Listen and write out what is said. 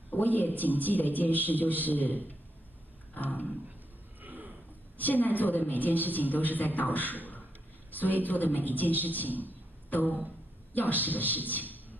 我也谨记的一件事就是，现在做的每件事情都是在倒数了，所以做的每一件事情都要是个事情。